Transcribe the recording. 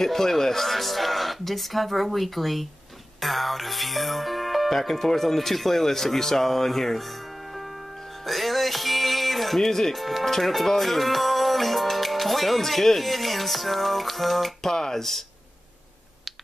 Hit playlist. Discover Weekly. Back and forth on the two playlists that you saw on here. Music, turn up the volume. Sounds good. Pause.